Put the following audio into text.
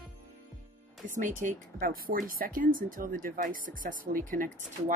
This may take about 40 seconds until the device successfully connects to